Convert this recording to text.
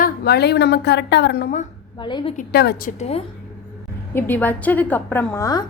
வளைவு நம்ம கரெக்டாக வரணுமா? வளைவு கிட்ட வச்சுட்டு இப்படி வச்சதுக்கப்புறமா.